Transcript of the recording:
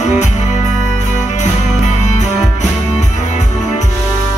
(no speech)